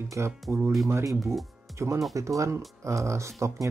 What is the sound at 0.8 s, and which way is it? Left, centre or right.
Speech, right.